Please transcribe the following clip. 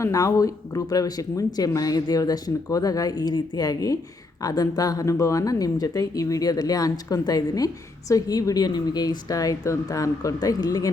ನಾವು ಗೃಹಪ್ರವೇಶಕ್ಕೆ ಮುಂಚೆ ಮನೆಗೆ ದೇವರ ದರ್ಶನಕ್ಕೆ ಹೋದಾಗ ಈ ರೀತಿಯಾಗಿ ಆದಂಥ ಅನುಭವನ ನಿಮ್ಮ ಜೊತೆ ಈ ವಿಡಿಯೋದಲ್ಲಿ ಹಂಚ್ಕೊತಾ ಇದ್ದೀನಿ. ಸೊ ಈ ವಿಡಿಯೋ ನಿಮಗೆ ಇಷ್ಟ ಆಯಿತು ಅಂತ ಅಂದ್ಕೊತ ಇಲ್ಲಿಗೆ.